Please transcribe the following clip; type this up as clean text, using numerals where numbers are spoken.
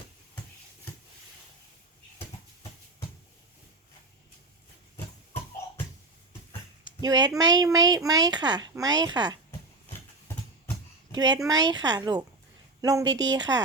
US ไม่ไม่ไม่ค่ะ ไม่ค่ะ US ไม่ค่ะลูก ลงดีๆค่ะ